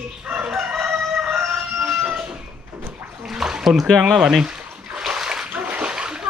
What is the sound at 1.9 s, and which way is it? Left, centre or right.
Train, right.